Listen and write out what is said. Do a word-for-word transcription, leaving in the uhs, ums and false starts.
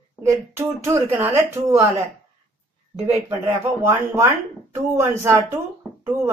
இங்கே two two இருக்கனால டூவால் டிவைட் பண்ணுறேன். அப்போ one one two ones are two, two.